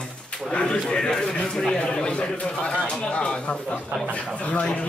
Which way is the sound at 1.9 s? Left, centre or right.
Left.